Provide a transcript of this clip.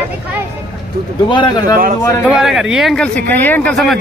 दोबारा कर, दोबारा कर। ये अंकल सिखा, ये अंकल समझ।